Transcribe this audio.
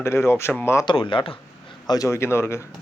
Delivery option മാത്രമില്ല കേട്ടോ. അത് ചോദിക്കുന്നവർക്ക്.